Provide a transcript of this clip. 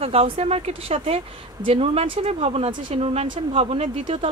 গাউসিয়া মার্কেটের সাথে যে নূর ম্যানশনের ভবন আছে, সেই নূর ম্যানশন ভবনের দ্বিতীয় তলা।